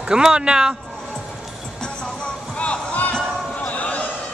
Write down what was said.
Come on now.